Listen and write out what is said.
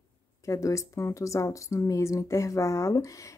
Que é 2 pontos altos no mesmo intervalo.